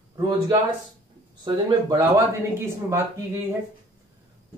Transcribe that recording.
रोजगार सृजन में बढ़ावा देने की इसमें बात की गई है।